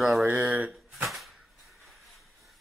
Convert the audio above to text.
Right here.